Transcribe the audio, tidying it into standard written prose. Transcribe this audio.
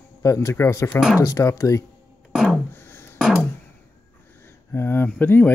Buttons across the front to stop the... But anyway,